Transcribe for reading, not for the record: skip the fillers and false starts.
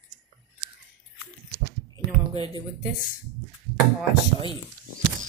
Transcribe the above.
You know what I'm gonna do with this? Oh, I'll show you.